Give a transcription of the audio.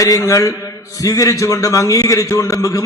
കാര്യങ്ങൾ സ്വീകരിച്ചുകൊണ്ടും അംഗീകരിച്ചുകൊണ്ടും.